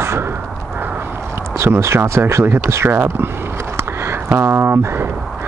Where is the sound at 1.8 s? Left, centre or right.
Right.